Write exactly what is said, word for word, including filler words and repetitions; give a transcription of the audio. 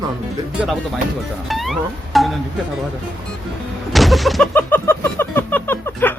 나는데? 네가 나보다 많이 찍었잖아. 어? 그러면은 육 대 사로 하자.